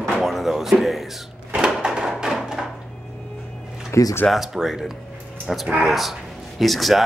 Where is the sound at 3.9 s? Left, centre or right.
Left.